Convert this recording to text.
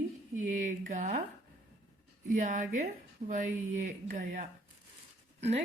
A ಗ, ಯಾಗೆ YA Gaya.